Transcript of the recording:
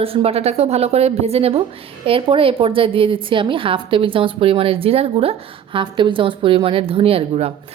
রসুন বাটাটাকেও ভালো করে ভেজে নেব। এরপরে এ পর্যায়ে দিয়ে দিচ্ছি আমি হাফ টেবিল চামচ পরিমাণের জিরার গুঁড়া, হাফ টেবিল চামচ পরিমাণের ধনিয়ার গুঁড়া।